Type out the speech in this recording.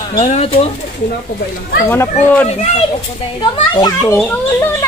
Na to. Una pa ba ilang Tama na pod. Ordo.